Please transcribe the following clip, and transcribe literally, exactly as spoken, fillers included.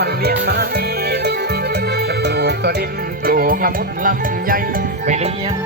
เลี้ยงไม้ จะปลูกตัวดินปลูกละมุดลำไยไปเลี้ยง